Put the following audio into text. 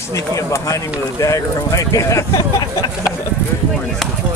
Sneaking up behind him with a dagger in my hand. Good morning.